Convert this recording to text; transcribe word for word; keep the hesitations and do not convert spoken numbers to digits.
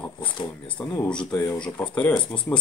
Пустого места. Ну, уже-то я уже повторяюсь, но смысл.